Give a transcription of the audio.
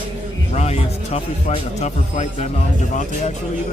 Ryan's toughest fight, a tougher fight than Gervonta actually?